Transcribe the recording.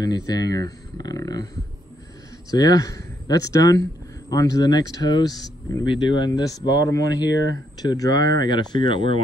Anything, or I don't know. So yeah, that's done. On to the next hose. I'm gonna be doing this bottom one here to a dryer. I gotta figure out where I want.